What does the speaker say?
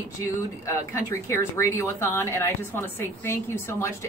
Jude Country Cares Radiothon, and I just want to say thank you so much to